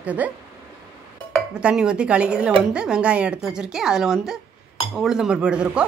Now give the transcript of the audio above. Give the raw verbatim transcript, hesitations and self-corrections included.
இருக்குது. இப்போ தண்ணி ஊற்றி கழுவி இதில் வந்து வெங்காயம் எடுத்து வச்சுருக்கேன். அதில் வந்து உளுந்தம் பருப்பு எடுத்துருக்கோம்.